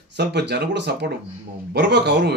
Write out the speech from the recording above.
ಸ್ವಲ್ಪ ಜನಗಳು ಸಪೋರ್ಟ್ ಬರ್ಬೇಕು ಅವರು.